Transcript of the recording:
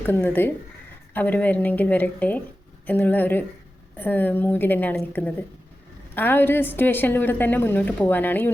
നിൽക്കുന്നത്. അവർ വരണമെങ്കിൽ വരട്ടെ എന്നുള്ള ഒരു മൂഡിൽ തന്നെയാണ് നിൽക്കുന്നത്. ആ ഒരു സിറ്റുവേഷനിലൂടെ തന്നെ മുന്നോട്ട് പോകാനാണ്.